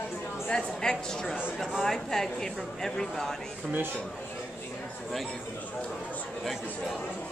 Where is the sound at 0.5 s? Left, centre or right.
Centre.